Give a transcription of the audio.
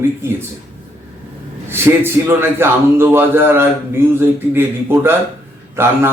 লিখিয়েছে। সে ছিল নাকি আনন্দবাজার আর news 18-এর reporter, তার নাম।